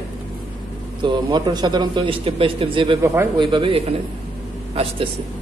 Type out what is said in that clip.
তো মোটর সাধারণত step by step যেভাবে হয় ওইভাবে এখানে আসতেছে।